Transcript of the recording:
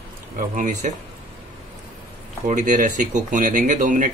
अब हम इसे थोड़ी देर ऐसे ही कुक होने देंगे, 2 मिनट।